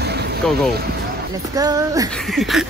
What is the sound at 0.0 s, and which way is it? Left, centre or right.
Vehicle, right.